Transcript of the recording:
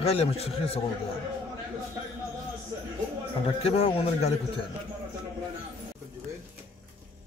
غالية مش رخيصة برضه يعني. هنركبها ونرجع لكم تاني. الجبال.